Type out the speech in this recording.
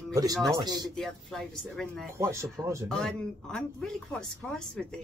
But it's nice. With the other flavours that are in there. Quite surprising. Yeah. I'm really quite surprised with this.